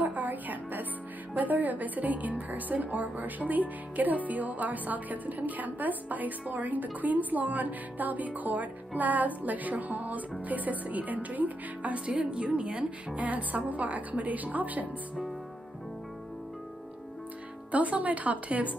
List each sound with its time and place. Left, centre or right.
0.0 s music: right
1.3 s a woman's voice: right
12.1 s a woman's voice: right
17.6 s a woman's voice: right